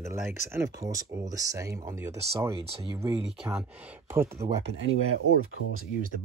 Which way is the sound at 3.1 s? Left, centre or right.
Centre.